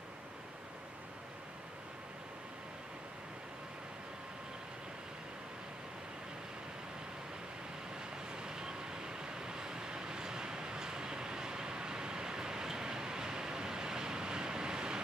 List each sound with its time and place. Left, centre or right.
8.3 s vehicle: centre